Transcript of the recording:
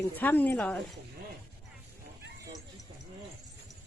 Camv nyei lorqc.